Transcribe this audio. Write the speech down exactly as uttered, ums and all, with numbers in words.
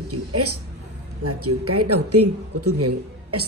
Chữ S là chữ cái đầu tiên của thương hiệu.